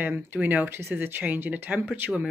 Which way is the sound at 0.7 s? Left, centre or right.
Right.